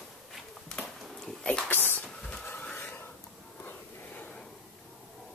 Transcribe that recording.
Yikes.